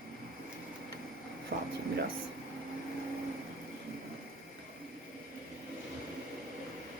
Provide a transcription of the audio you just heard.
Ufaltayım biraz.